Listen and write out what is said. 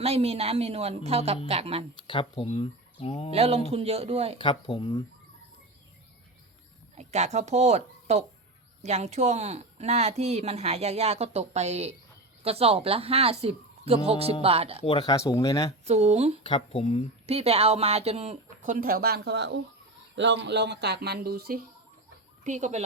ไม่มีน้ำมีนวลเท่ากับกากมัน ครับผมอ๋อ แล้วลงทุนเยอะด้วย ครับผม กากข้าวโพดตกอย่างช่วงหน้าที่มันหายากๆก็ตกไปกระสอบละ50เกือบ60 บาทอะ โอ้ราคาสูงเลยนะ สูง ครับผม พี่ไปเอามาจนคนแถวบ้านเขาว่าอู้ลองกากมันดูสิ พี่ก็ไป